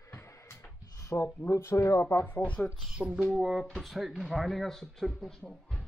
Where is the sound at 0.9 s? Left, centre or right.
Left.